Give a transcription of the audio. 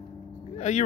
Are you